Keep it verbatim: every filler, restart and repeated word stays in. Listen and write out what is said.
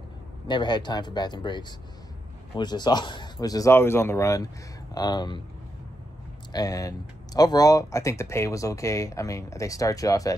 Never had time for bathroom breaks. Was just al-, was just always on the run. Um, and overall, I think the pay was okay. I mean, they start you off at